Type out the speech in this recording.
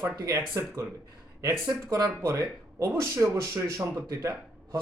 অফারটিকে accept করবে। Accept করার পরে অবশ্যই অবশ্যই সম্পত্তিটা।